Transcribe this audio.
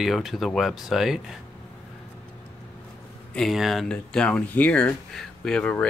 To the website. And down here we have a